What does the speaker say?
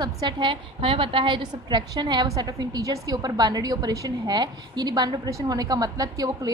Subset है। हमें पता है जो सब्ट्रैक्शन है वो set of integers के ऊपर बाइनरी ऑपरेशन है, यानी बाइनरी ऑपरेशन होने का मतलब कि वो।